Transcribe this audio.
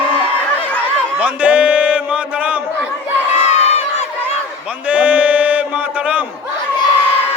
Vande Mataram, Vande Mataram.